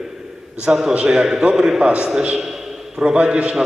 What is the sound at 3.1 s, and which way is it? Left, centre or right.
Speech, right.